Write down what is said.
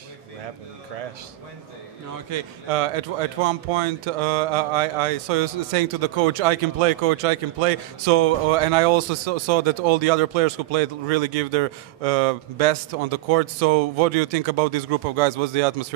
What happened? We crashed. Okay. At one point, I saw you saying to the coach, "I can play, coach, I can play." So, and I also saw that all the other players who played really give their best on the court. So, what do you think about this group of guys? What's the atmosphere?